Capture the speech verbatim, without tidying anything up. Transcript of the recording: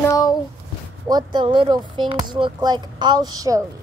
Know what the little things look like? I'll show you.